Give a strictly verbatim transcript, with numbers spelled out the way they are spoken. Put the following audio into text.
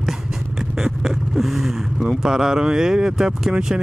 Não pararam ele, até porque não tinha.